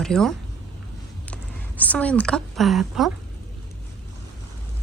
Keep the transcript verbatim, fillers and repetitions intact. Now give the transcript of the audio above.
Свинка Пепа.